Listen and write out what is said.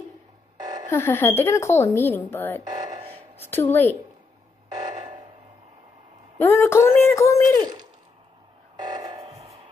They're gonna call a meeting, but it's too late. No, no, no, call a meeting, call a meeting.